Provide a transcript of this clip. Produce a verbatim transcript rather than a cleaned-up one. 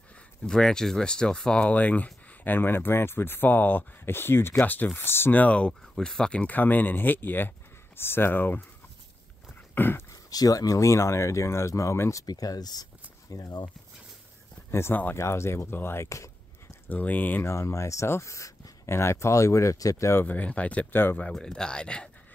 The branches were still falling, and when a branch would fall, a huge gust of snow would fucking come in and hit you. So she let me lean on her during those moments because, you know, it's not like I was able to like lean on myself, and I probably would have tipped over, and if I tipped over, I would have died.